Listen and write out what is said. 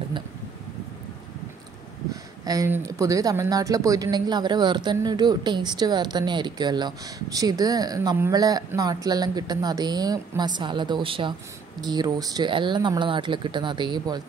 പൊതുവെ തമിഴ്നാട്ടിൽ പോയിട്ടുണ്ടെങ്കിൽ അവരെ വേറെ തന്നെ ഒരു ടേസ്റ്റ് വേറെ തന്നെ ആയിരിക്കുമല്ലോ. പക്ഷെ ഇത് നമ്മളെ നാട്ടിലെല്ലാം കിട്ടുന്ന അതേ മസാല ദോശ, ഗീ റോസ്റ്റ് എല്ലാം നമ്മളെ നാട്ടിൽ കിട്ടുന്ന അതേപോലെ.